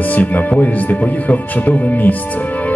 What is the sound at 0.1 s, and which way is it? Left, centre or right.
Speech, left.